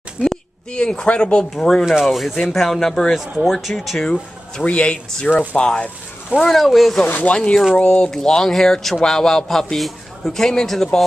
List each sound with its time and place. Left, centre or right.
0.7 s a man's voice: centre
1.5 s speech: centre
4.0 s speech: centre
6.4 s speech: centre
7.1 s speech: left
7.3 s a man's voice: centre
8.1 s a man's voice: centre